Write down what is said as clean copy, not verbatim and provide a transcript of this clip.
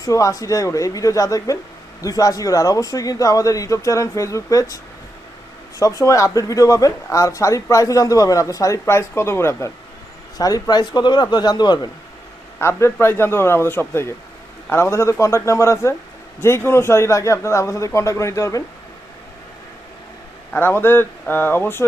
280 টাকা করে। এই ভিডিও যা দেখবেন 280 করে। আর অবশ্যই কিন্তু আমাদের YouTube channel, Facebook page সবসময় আপডেট ভিডিও পাবেন। আর শাড়ির প্রাইসও জানতে পারবেন, আপনার শাড়ির প্রাইস কত করে, আপনার শাড়ির প্রাইস কত করে আপনারা জানতে পারবেন, আপডেট প্রাইস জানতে পারবেন আমাদের সব থেকে। আর আমাদের সাথে কন্ট্যাক্ট নাম্বার আছে, যেই কোনো শাড়ি লাগে আপনারা আমাদের সাথে কন্ট্যাক্ট করে নিতে পারবেন। আর আমাদের অবশ্যই।